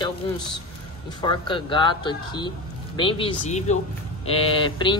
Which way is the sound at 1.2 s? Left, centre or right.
Centre.